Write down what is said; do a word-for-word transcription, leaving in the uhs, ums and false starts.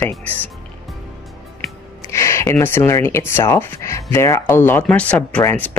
Things. In machine learning itself, there are a lot more sub-branches.